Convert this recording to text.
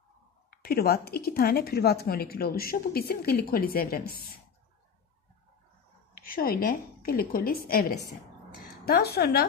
Pürüvat, iki tane pürüvat molekülü oluşuyor. Bu bizim glikoliz evremiz. Şöyle glikoliz evresi. Daha sonra